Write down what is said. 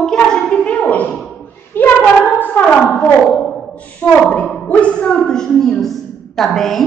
Que a gente vê hoje. E agora vamos falar um pouco sobre os santos juninos, tá bem?